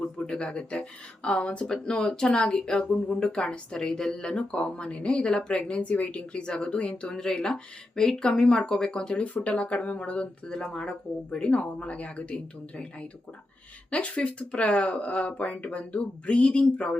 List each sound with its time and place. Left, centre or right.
0.2 s speech: left
4.4 s speech: left
7.2 s speech: centre
8.9 s speech: left
9.2 s speech: left
10.5 s speech: centre